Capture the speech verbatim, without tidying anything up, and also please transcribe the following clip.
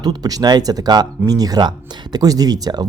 Тут починається така міні-гра. Так ось дивіться.